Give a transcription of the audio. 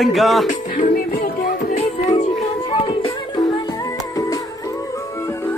हामी भेट भएपछि।